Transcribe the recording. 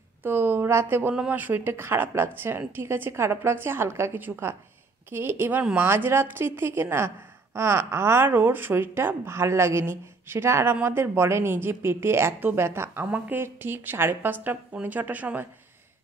তো রাতে বললো মা শরীরটা খারাপ লাগছে। ঠিক আছে খারাপ লাগছে, হালকা কিছু খা। খেয়ে এবার মাঝরাত্রি থেকে না আর ওর শরীরটা ভাল লাগেনি। সেটা আর আমাদের বলেনি যে পেটে এত ব্যথা। আমাকে ঠিক 5:30 5:45টার সময়।